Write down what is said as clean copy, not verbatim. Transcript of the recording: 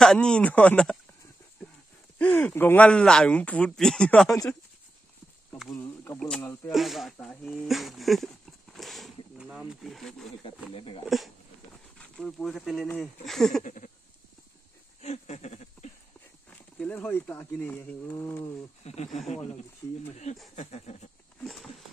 Ani no na. Go ngal la yung put pi ma chu. Kabul ngal pe ga ta hi. Nam ti. Pui pui ka telen he. Telen hoi ta ki ni he o. Ko la thi ma.